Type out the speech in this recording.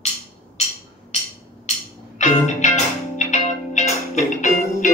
(no speech)